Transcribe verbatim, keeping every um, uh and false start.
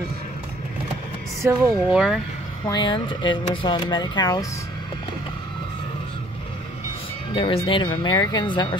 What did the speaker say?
Civil War land. It was a medic house. There was Native Americans that were